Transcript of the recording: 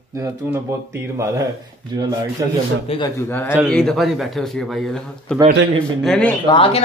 जैसा तूने बहुत तीर मारा है झूला ला के। चल चल। का झूला है, एक दफा नहीं बैठे उसके भाई, तो बैठेंगे भी नहीं। नहीं।